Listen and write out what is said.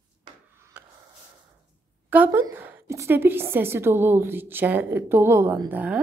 Qabın 3də 1 hissəsi dolu olanda.